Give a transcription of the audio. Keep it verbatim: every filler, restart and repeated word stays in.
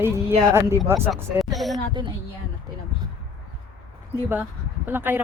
Ayan, di ba? Success. Tignan natin, ayan, tingnan mo. Di ba? Walang kahirap.